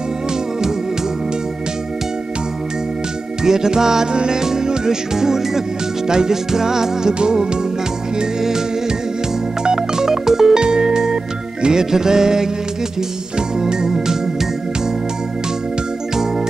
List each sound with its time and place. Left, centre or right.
3.4 s music: centre
9.6 s music: right
13.6 s organ: right